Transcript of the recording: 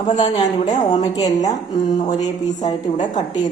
അപ്പോൾ അതാ ഞാനിവിടെ ഓമയ്ക്കയെല്ലാം ഒരേ പീസായിട്ട് ഇവിടെ കട്ട് ചെയ്ത്.